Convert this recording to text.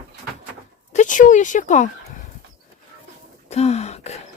Ти чуєш, яка? Так.